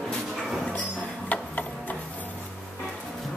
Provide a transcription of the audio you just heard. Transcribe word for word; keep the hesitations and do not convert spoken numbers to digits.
(no speech)